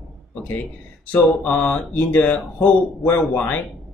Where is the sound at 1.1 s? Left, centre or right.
Left.